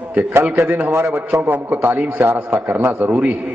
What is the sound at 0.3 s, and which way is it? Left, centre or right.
Speech, right.